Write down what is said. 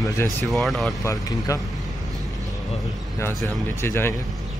Emergency ward और parking का, और यहाँ से हम नीचे जाएंगे।